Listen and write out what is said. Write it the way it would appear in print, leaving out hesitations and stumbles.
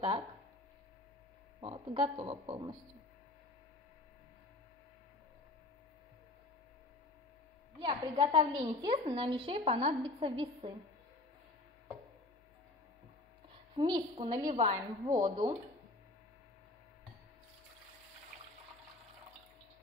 Так. Вот, готово полностью. Для приготовления теста нам еще и понадобятся весы. В миску наливаем воду.